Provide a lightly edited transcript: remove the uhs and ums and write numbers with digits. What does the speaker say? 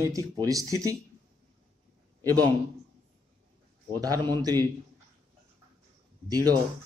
রাজনৈতিক পরিস্থিতি এবং প্রধানমন্ত্রীর দৃঢ়।